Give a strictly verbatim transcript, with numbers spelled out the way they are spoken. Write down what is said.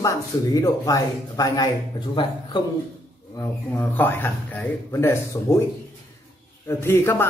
Bạn xử lý độ vài vài ngày và chú vậy không khỏi hẳn cái vấn đề sổ mũi thì các bạn.